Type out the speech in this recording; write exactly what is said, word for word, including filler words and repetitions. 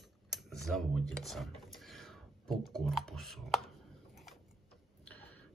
Заводится. По корпусу.